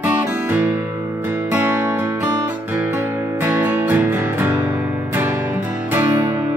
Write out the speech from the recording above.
(no speech)